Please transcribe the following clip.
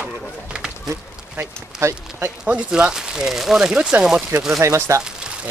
はい。はい。はい、本日は、オーナーひろちさんが持ってきてくださいました。